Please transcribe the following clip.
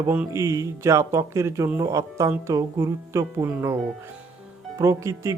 এবং ই, যা ত্বকের জন্য অত্যন্ত গুরুত্বপূর্ণ। প্রকৃতি।